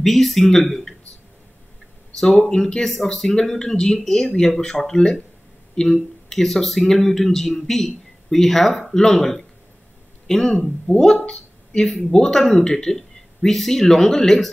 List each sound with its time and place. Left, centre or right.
0.0 s speech: centre
2.3 s speech: centre